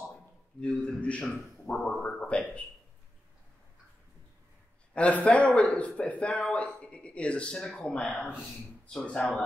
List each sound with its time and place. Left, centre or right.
0.6 s speech: centre
4.9 s speech: centre